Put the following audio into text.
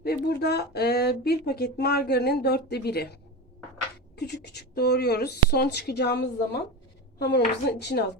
Ve burada bir paket margarinin 1/4'i. Küçük küçük doğruyoruz. Son çıkacağımız zaman hamurumuzun içine.